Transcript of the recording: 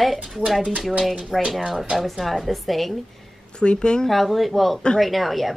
What would I be doing right now if I was not at this thing? Sleeping? Probably, well, right now, yeah.